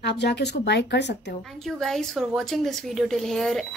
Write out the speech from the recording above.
आप जाके उसको बाय कर सकते हो। Thank you guys for watching this video till here.